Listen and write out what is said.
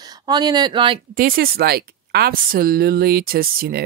Well, you know, like this is like absolutely just, you know,